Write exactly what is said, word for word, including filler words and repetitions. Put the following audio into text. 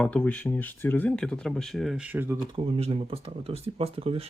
Вище, ніж ці резинки, то треба ще щось додаткове між ними поставити. Ось ці пластикові.